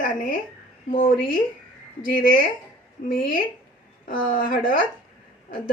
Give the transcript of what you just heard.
दाणे, मोहरी, जिरे, मीठ, हळद.